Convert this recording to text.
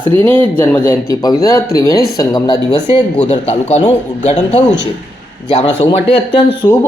શ્રીની જન્મજયંતિ પવિત્ર ત્રિવેણી સંગમના દિવસે ગોધરા તાલુકાનું ઉદ્ઘાટન થયું છે, જે આપણા સૌ માટે અત્યંત શુભ.